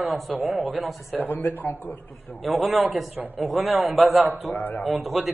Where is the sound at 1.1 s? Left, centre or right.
Left.